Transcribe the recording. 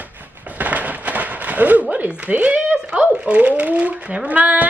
Ooh, what is this? Oh, never mind.